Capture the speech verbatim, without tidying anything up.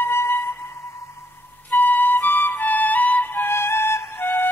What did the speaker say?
(no speech)